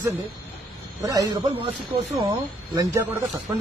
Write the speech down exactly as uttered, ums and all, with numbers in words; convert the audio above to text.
అండి. మరి ఐదు రూపాయలు మాస్క్ కోసం లంచా కూడా సస్పెండ్.